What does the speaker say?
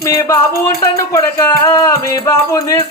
మీ బాబు ఉంటాడు కొడక, మీ బాబు.